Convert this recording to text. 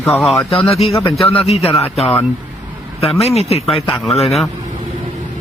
กอฮอล์เจ้าหน้าที่ก็เป็นเจ้าหน้าที่จราจร แต่ไม่มีสิทธิ์ไปสั่งมาเลยนะ